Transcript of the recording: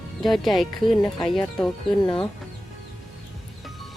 ยอดใหญ่ขึ้นนะคะ ยอดโตขึ้นเนาะ